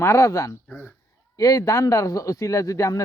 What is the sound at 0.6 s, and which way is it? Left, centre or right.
Speech, left.